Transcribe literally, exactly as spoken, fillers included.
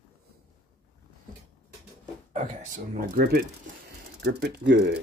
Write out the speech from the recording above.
Okay, so I'm gonna grip it, grip it good.